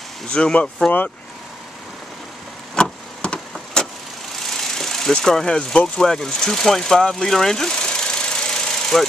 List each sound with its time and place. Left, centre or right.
0.3 s speech: centre
2.7 s vehicle: centre
4.5 s vehicle: centre
5.9 s speech: centre